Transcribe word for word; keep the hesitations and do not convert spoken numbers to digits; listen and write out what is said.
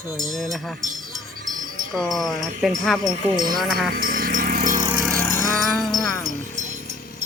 สวยเลยนะคะ ก็เป็นภาพองค์ปู่เนาะนะคะ อ่า